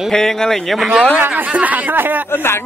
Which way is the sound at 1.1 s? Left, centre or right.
Right.